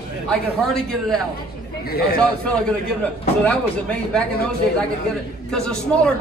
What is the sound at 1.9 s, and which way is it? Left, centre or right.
Speech, left.